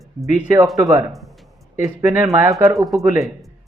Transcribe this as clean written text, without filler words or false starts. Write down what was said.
20শে October স্পেনের মায়োর্কার উপকূলে।